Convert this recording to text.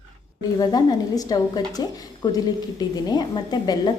ಇವಾಗ ನಾನಿಲ್ಲಿ ಸ್ಟವ್ ಕಚ್ಚಿ ಕುದಿಲಿಕ್ಕೆ ಇಟ್ಟಿದ್ದೀನಿ. ಮತ್ತು ಬೆಲ್ಲ.